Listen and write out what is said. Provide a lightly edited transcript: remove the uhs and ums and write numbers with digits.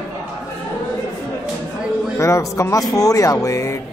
Pero pues, con más furia, güey.